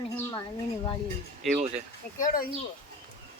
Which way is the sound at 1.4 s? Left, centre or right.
Centre.